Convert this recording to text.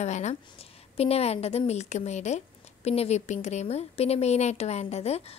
വേണം. പിന്നെ വേണ്ടത് മിൽക്ക് മെയ്ഡ്, പിന്നെ വിപ്പിംഗ് ക്രീം, പിന്നെ മെയിനായിട്ട് വേണ്ടത്